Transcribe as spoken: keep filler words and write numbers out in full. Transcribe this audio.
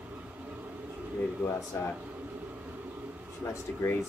She's ready to go outside. She likes to graze.